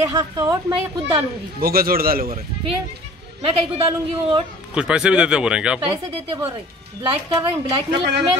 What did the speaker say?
हक का वोट मैं खुद डालूंगी। बोगस वोट डालो बोल रहे। फिर मैं कहीं को डालूंगी वो वोट? कुछ पैसे भी देते बोल रहे हैं क्या आपको? पैसे देते बोल रहे, ब्लैक कर रहे हैं, ब्लैक में।